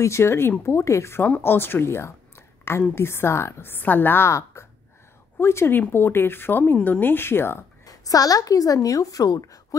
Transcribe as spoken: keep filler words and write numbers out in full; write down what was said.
Which are imported from Australia. And these are salak, which are imported from Indonesia. Salak is a new fruit.